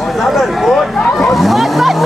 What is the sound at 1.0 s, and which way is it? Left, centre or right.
Speech, centre.